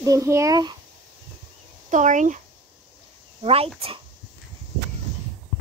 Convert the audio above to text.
Then here, turn right.